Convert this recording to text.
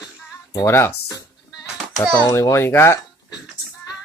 What else? Is that the only one you got?